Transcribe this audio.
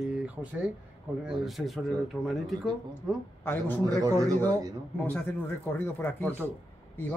José con el sensor electromagnético, ¿no? Haremos un recorrido, aquí, ¿no? Vamos a hacer un recorrido por aquí. Por todo. Y